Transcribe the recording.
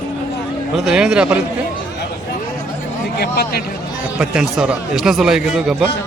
ಬರುತ್ತೆ. ಏನಿದ್ರೆ ವ್ಯಾಪಾರ ಇದಕ್ಕೆ? 78. 78,000. ಎಷ್ಟನೇ ಸಲ ಆಗಿದ್ದು ಗಬ್ಬ?